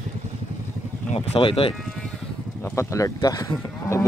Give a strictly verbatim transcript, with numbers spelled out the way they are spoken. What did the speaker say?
Mga pasaway ito eh. Dapat alert ka.